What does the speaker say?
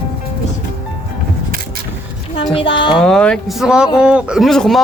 감사합니다. 어이, 수고하고 음료수 고마워.